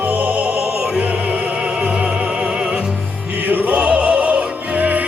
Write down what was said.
Море и ранний.